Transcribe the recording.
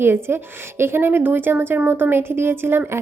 গিয়েছে। এখানে আমি 2 চামচের মতো মেথি দিয়েছিলাম।